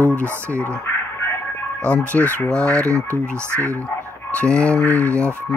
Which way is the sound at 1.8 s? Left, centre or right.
Centre.